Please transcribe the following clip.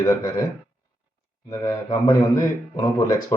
தான் இருக்கார். இந்த கம்பெனி வந்து உணவுப் பொருள் எக்ஸ்போர்ட்.